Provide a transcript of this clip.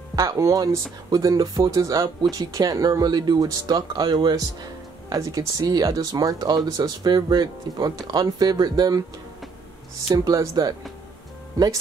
at once within the Photos app, which you can't normally do with stock iOS. As you can see, I just marked all this as favorite. If you want to unfavorite them, simple as that. Next